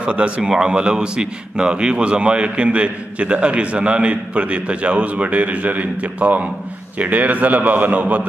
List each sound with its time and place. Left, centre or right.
0.0 s a man's voice: right